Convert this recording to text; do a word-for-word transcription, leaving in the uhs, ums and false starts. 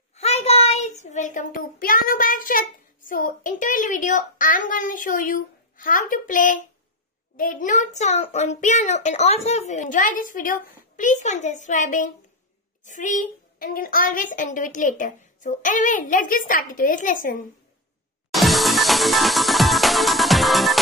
Hi guys, welcome to Piano by Akshat. So in today's video, I'm gonna show you how to play Dead Note song on piano, and also if you enjoy this video, please consider subscribing. It's free and you can always undo it later. So anyway, let's get started with this lesson.